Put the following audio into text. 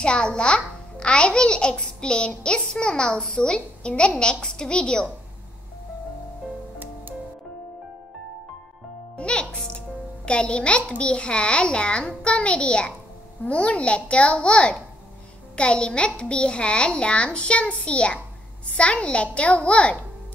Inshallah, I will explain Ism Mausool in the next video. Next, Kalimat biha lam qamariya, moon letter word. Kalimat biha lam shamsiya, sun letter word.